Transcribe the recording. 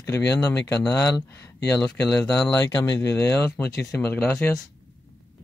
Suscribiendo a mi canal y a los que les dan like a mis videos, muchísimas gracias.